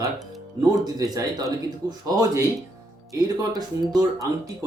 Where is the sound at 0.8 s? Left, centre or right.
Centre.